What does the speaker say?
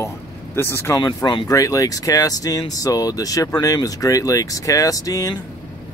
This is coming from Great Lakes Casting, so the shipper name is Great Lakes Casting.